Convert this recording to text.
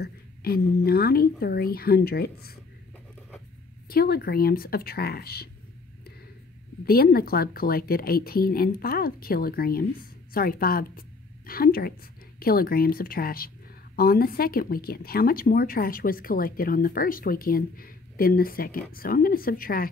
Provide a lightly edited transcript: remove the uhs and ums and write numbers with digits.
And 93 hundredths kilograms of trash. Then the club collected 18 and 5 hundredths kilograms of trash on the second weekend. How much more trash was collected on the first weekend than the second? So I'm going to subtract.